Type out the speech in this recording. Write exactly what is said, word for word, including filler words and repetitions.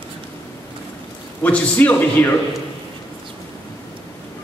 What you see over here.